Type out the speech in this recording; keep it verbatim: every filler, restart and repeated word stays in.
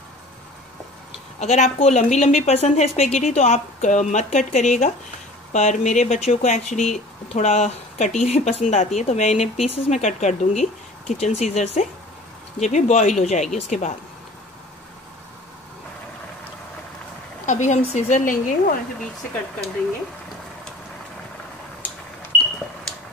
अगर आपको लंबी लंबी पसंद है स्पेगेटी तो आप मत कट करिएगा, पर मेरे बच्चों को एक्चुअली थोड़ा कटी हुई पसंद आती है तो मैं इन्हें पीसेस में कट कर दूंगी किचन सीजर से, जब ये बॉईल हो जाएगी उसके बाद। अभी हम सीजर लेंगे और इसे बीच से कट कर देंगे।